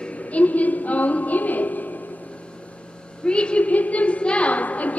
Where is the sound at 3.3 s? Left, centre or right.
Left.